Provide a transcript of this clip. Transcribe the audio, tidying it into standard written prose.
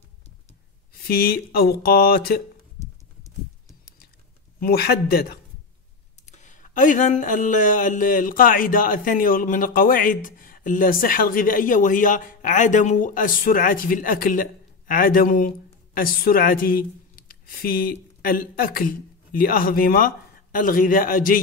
في أوقات محددة. أيضا القاعدة الثانية من القواعد الصحة الغذائية وهي عدم السرعة في الأكل، عدم السرعة في الأكل لأهضم الغذاء جيدا.